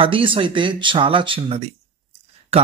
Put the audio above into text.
హదీస్ అయితే చాలా చిన్నది.